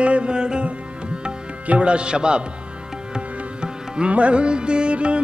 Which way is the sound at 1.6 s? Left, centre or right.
Right.